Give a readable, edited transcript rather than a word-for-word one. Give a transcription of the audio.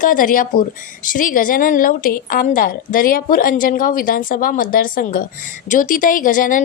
दर्यापूर, श्री गजानन लवटे, आमदार, दर्यापूर अंजनगाव विधानसभा मतदारसंघ, ज्योतिताई गजानन.